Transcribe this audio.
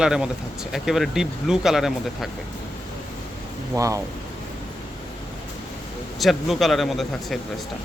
কালারের মধ্যে থাকছে, একেবারে ডিপ ব্লু কালারের মধ্যে থাকবে। Wow, jet blue কালারের মধ্যে থাকছে এই ড্রেসটা।